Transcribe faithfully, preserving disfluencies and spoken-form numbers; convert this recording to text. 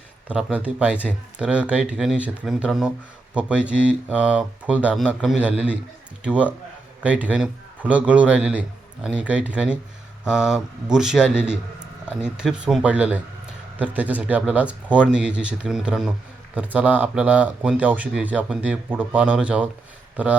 तर आपल्याला ते पाहायचं आहे. तर काही ठिकाणी शेतकरी मित्रांनो पपईची फुलधारणा कमी झालेली किंवा काही ठिकाणी फुलं गळू राहिलेली आणि काही ठिकाणी बुरशी आलेली आणि थ्रिप्स होऊन पडलेलं आहे. तर त्याच्यासाठी आपल्याला आज फवारणी घ्यायची शेतकरी मित्रांनो. तर चला आपल्याला कोणते औषध घ्यायचे आपण ते पुढं पाहणारच आहोत. तर.